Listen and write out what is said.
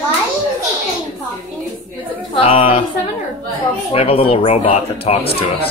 Why is the thing talking? 12:47 or 12? We have a little robot that talks to us.